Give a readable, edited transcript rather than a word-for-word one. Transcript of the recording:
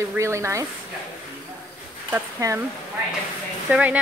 Really nice. That's Kim. So right now